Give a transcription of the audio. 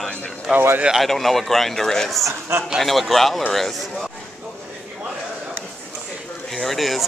Oh, I don't know what grinder is. I know what growler is. Here it is.